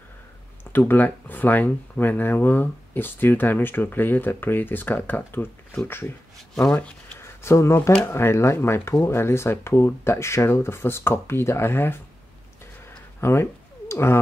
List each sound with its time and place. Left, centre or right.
0.7 s speech: left
6.6 s speech: centre
7.2 s a sound: left
8.0 s speech: left
13.2 s cat: left